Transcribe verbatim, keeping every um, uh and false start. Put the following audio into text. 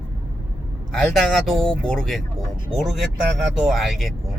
알다가도 모르겠고 모르겠다가도 알겠고.